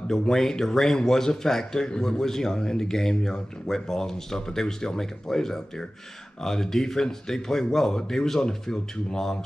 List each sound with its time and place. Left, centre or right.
0.1 s speech: centre